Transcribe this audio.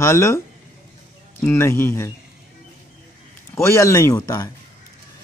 हल नहीं है, कोई हल नहीं होता है।